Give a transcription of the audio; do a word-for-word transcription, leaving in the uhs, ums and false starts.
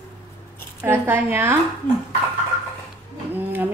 Rasanya hmm.